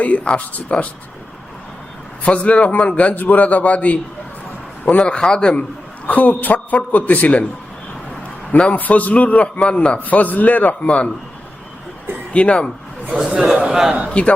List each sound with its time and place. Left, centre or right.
0.0 s speech: left
2.2 s speech: left
6.1 s a man's voice: left
8.5 s speech: left
10.0 s a man's voice: left
10.8 s speech: left
12.3 s speech: left
13.1 s a man's voice: centre
14.1 s speech: left